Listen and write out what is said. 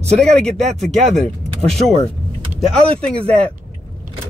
So they got to get that together for sure. The other thing is that